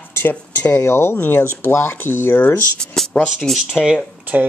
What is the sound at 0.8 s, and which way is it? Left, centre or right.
Speech, left.